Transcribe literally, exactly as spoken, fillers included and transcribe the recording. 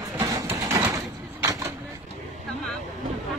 Tamam.